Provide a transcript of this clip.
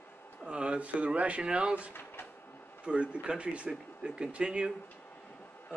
So the rationales for the countries that continue.